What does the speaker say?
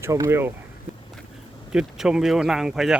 ชมวิว จุดชมวิวนางพญา